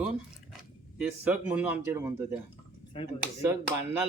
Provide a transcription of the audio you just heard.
ते सग म्हणून आमच्याकडे म्हणतो त्या, आणि ते सग बांधणार.